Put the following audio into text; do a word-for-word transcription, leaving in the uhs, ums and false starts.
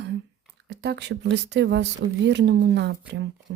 Так, щоб вести вас у вірному напрямку.